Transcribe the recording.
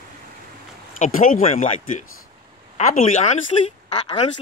A program like this. I honestly